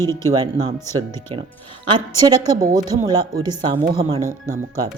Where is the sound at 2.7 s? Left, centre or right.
Centre.